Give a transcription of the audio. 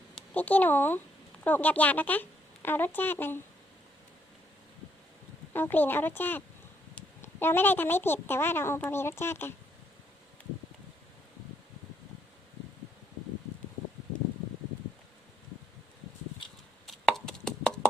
พริกขี้หนูโขลกหยาบๆนะคะ เอารสชาติมัน เอากลิ่นเอารสชาติ เราไม่ได้ทำให้เผ็ดแต่ว่าเราเอาพอมีรสชาติค่ะ